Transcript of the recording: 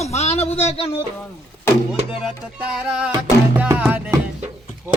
માને બધા કે કુદરત તારા ખજાને.